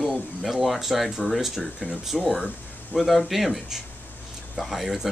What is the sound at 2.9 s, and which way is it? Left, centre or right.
Speech, left.